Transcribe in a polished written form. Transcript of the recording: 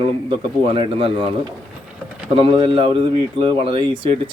ഇതൊക്കെ പോകാനായിട്ട് നല്ലതാണ്. അപ്പോൾ നമ്മൾ എല്ലാവരും ഇത് വീട്ടിൽ വളരെ ഈസി ആയിട്ട്.